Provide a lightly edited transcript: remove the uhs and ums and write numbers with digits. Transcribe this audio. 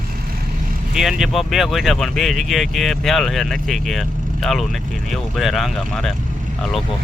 CNG pump બે ગોત્યા, પણ બે જગ્યાએ કે ફેલ છે, નથી કે ચાલુ નથી ને એવું બધા રાંગા મારે આ લોકો.